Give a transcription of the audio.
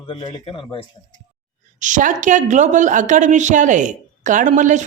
ಹೇಳಲಿಕ್ಕೆ ನಾನು ಬಯಸ್ತೇನೆ. ಶಾಕ್ಯ ಗ್ಲೋಬಲ್ ಅಕಾಡೆಮಿ ಶಾಲೆ, ಕಾಡುಮಲ್ಲೇಶ್ವರ.